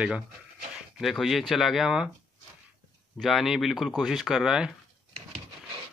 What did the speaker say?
देखो ये चला गया वहाँ, जाने की बिल्कुल कोशिश कर रहा है।